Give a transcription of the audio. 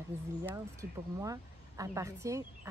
Résilience qui, pour moi, appartient.